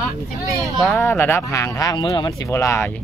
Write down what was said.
ว้า ระดับห่างทางเมือมันสิบ่หลาย